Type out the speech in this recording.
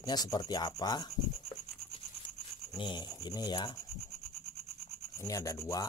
Seperti apa? Nih, gini ya. Ini ada dua.